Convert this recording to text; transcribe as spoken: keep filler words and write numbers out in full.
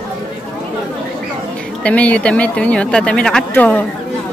Tại mình tại mình tụi nhỏ ta tại mình đã trò.